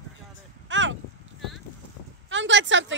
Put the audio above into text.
Oh. I'm glad something.